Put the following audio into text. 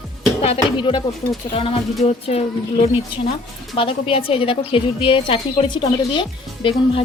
তাড়াতাড়ি ভিডিওটা করতে হচ্ছে, কারণ আমার ভিডিও হচ্ছে লোড নিচ্ছে না। বাঁধাকপি আছে, এই যে দেখো খেজুর দিয়ে চাটনি করেছি, টমেটো দিয়ে, বেগুন ভাজা।